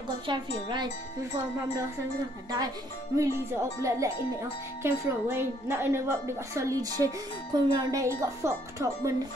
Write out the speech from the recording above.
Got time for your ride. Before mum does I die. Really it up, letting it off. Came throw away, not in the up, they got solid shit. Come round there, you got fucked up when.